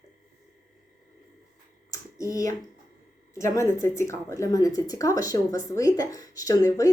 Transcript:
І для мене це цікаво. Для мене це цікаво, що у вас вийде, що не вийде.